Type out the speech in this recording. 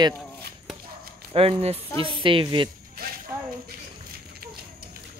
Ernest is save it. Sorry.